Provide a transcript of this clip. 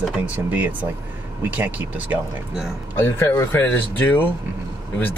That things can be, it's like, we can't keep this going. Yeah. I give credit where credit is due. It was.